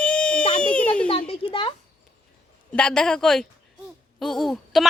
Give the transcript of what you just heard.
দাঁত দেখি দাও, দাঁত দেখি দাও। দাঁত দেখা কই? উ উ তো।